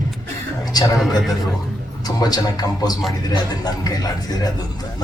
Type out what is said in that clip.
Charan brother ತುಂಬ ಚೆನ್ನಾಗಿ compose ಮಾಡಿದರೆ, ಅದನ್ನು ನನ್ನ ಕೈಲಿ ಆಡ್ಸಿದ್ರೆ ಅದೊಂದು.